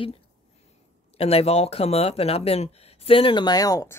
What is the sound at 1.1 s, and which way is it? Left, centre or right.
Speech, left.